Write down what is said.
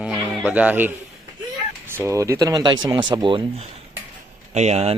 Bagahe. So, dito naman tayo sa mga sabon. Ayan.